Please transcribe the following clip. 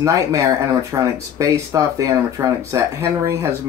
Nightmare animatronics based off the animatronics that Henry has